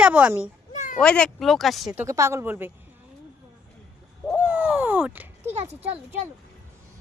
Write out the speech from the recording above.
যাবো আমি। ওই দেখ লোক আসছে, তোকে পাগল বলবে। ওঠ। ঠিক আছে, চলো চলো।